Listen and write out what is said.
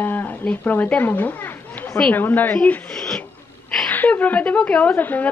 Les prometemos, ¿no? Por segunda vez. Sí. Les prometemos que vamos a tener